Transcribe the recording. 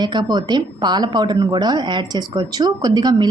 లేకపోతే పాల పౌడర్ను కూడా యాడ్ చేసుకోవచ్చు. కొద్దిగా.